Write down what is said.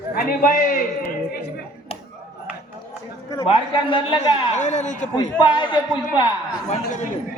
आणि बाई बारक्यान धरलं का? पुष्पा आहे ते पुष्पा.